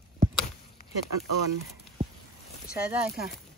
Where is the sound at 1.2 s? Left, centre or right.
Right.